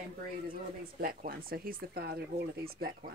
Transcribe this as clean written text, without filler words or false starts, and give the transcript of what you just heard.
Breed as all these black ones. So he's the father of all of these black ones.